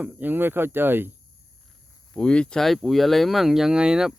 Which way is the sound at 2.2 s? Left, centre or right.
Centre.